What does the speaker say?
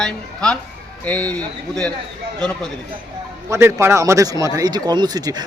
খান এই বুথের জনপ্রতিনিধি। আমাদের পাড়া আমাদের সমাধান, এই যে কর্মসূচি।